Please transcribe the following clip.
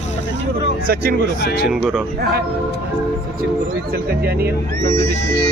सचिन गुरु. सचिन गुरव. सचिन गुरु, इचलकरंजी आणि नंदू देशमुख.